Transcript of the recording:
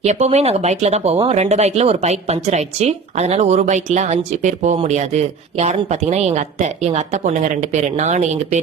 எப்பவுமே நாங்க பைக்ல தான் போவோம். ரெண்டு பைக்ல ஒரு பைக் பஞ்சர் ஆயிடுச்சு. அதனால ஒரு பைக்ல 5 பேர் போக முடியாது. யாருன்னு பாத்தீங்கன்னா எங்க அத்தை பொண்ணுங்க 2 பேரு, நான், எங்க.